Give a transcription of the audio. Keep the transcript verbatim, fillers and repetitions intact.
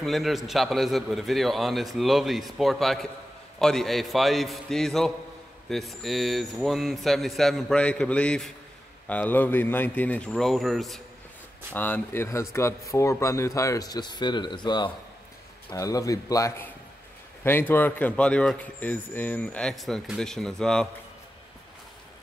From Linders and Chapelizod with a video on this lovely Sportback Audi A five diesel. This is one seventy-seven brake, I believe. Uh, lovely nineteen inch rotors, and it has got four brand new tires just fitted as well. Uh, lovely black paintwork and bodywork is in excellent condition as well.